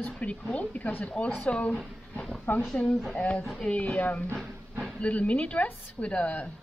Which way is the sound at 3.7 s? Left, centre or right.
Left.